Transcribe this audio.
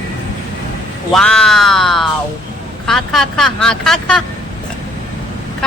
Wow, खा खा खा, हा खा खा.